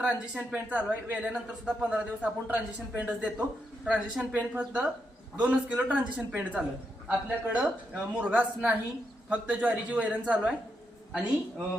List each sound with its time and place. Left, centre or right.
0.0 s a woman's voice: centre